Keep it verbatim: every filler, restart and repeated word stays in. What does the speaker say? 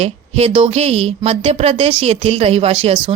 हे दोघेही मध्य प्रदेश येथील रहिवासी असून.